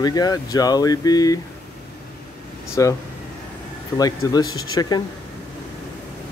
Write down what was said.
We got Jollibee. So, if you like delicious chicken,